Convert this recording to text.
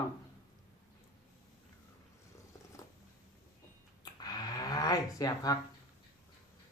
อ้ายแซ่บคัก